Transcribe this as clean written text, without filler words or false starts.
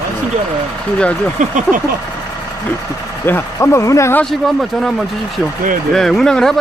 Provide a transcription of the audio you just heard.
아, 신기하네. 신기하죠? 예, 한번 운행하시고 한번 전화 한번 주십시오. 네. 예, 운행을 해봐.